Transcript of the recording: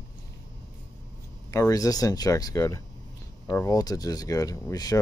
Our resistance check's good. Our voltage is good.